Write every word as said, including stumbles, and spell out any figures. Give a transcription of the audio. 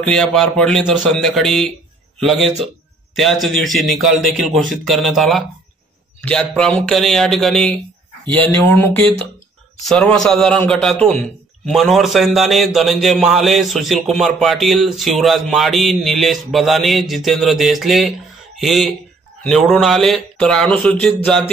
प्रक्रिया पार पडली, तर संध्याकाळी लगेच त्याच दिवशी निकाल देखील घोषित करण्यात आला, ज्यात प्रामुख्याने या ठिकाणी या निवडणुकीत सर्वसाधारण गटातून मनोहर सैंदाने, धनंजय महाले, सुशीलकुमार पाटील, शिवराज माडी, निलेश बदाने, जितेंद्र देसले हे निवडून आले. तर अनुसूचित जाती.